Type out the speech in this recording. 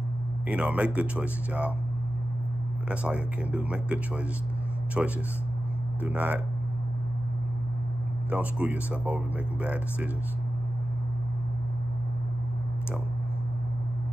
You know, make good choices, y'all. That's all you can do. Make good choices. Choices. Don't screw yourself over making bad decisions. Don't.